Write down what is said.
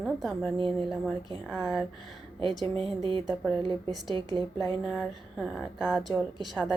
তো আমরা নিয়ে নিলাম আর কি। আর এই যে মেহেন্দি, তারপরে lipstick, lip liner, কাজল, কি সাদা।